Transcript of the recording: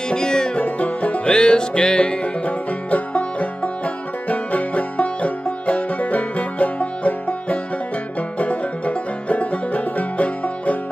You this game.